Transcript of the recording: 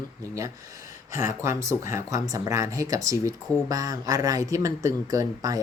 อย่างเงี้ย หาความสุขหาความสำราญให้กับชีวิตคู่บ้าง อะไรที่มันตึงเกินไป